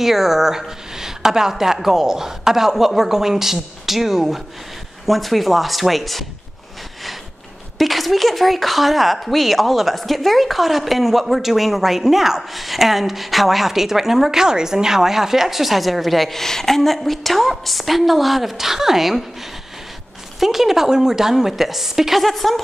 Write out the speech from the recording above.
About that goal, about what we're going to do once we've lost weight. Because we get very caught up, we, all of us, get very caught up in what we're doing right now and how I have to eat the right number of calories and how I have to exercise every day, and that we don't spend a lot of time thinking about when we're done with this. Because at some